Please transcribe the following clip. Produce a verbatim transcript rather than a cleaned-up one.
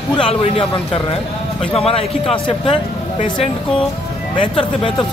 पूरे all over India हम run कर रहे हैं और इसमें हमारा एक ही कॉन्सेप्ट है, पेशेंट को बेहतर से बेहतर।